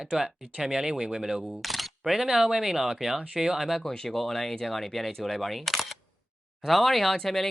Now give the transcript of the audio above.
အတွက်ချန်ပီယံလိဂ်ဝင်ခွင့်မလိုဘူး။ပရိသတ်များအားလုံးပဲမင်္ဂလာပါခင်ဗျာ။ရွှေရောအိုင်ဘတ်ခွန်ရှိကို online agent ကနေပြန်လည်ကြိုလိုက်ပါတယ်။ကစားသမားတွေဟာချန်ပီယံလိ